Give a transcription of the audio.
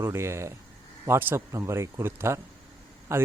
அவருடைய வாட்ஸ்அப் நம்பரை கொடுத்தார்.